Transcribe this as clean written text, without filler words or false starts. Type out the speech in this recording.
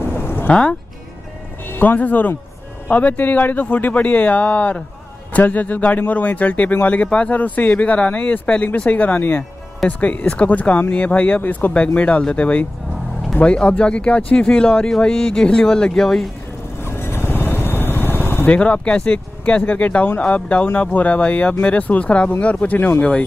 हाँ कौन से शोरूम? अबे तेरी गाड़ी तो फूटी पड़ी है यार। चल चल चल गाड़ी मोड़ वहीं चल टेपिंग वाले के पास, और उससे ये भी कराना है, ये स्पेलिंग भी सही करानी है। इसका कुछ काम नहीं है भाई, अब इसको बैग में ही डाल देते भाई। भाई अब जाके क्या अच्छी फील आ रही है भाई, गियर लीवर लग गया भाई। देख रहे हो आप कैसे कैसे करके down up down up हो रहा है भाई। अब मेरे शूज़ ख़राब होंगे और कुछ नहीं होंगे भाई।